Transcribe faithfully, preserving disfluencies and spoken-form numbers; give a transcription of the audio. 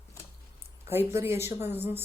Kayıpları yaşamanızın.